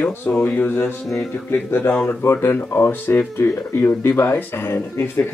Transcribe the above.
So you just need to click the download button or save to your device, and if the